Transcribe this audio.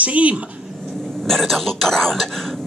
Same. Merida looked around.